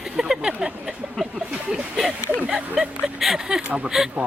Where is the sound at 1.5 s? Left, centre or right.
Right.